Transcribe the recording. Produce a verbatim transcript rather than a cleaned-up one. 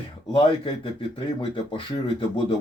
Лайкайте, підтримуйте, поширюйте, буде.